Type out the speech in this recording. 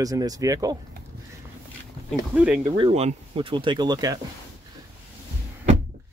In this vehicle, including the rear one, which we'll take a look at.